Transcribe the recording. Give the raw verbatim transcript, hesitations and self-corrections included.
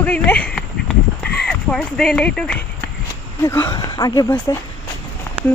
हो गई मैं, first day late हो गई। देखो आगे बस है।